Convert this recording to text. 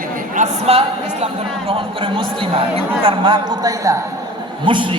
আসমা ইসলাম ধর্ম গ্রহণ করে মুসলিমা, কিন্তু তার মা কোতাইলা মুশরিক।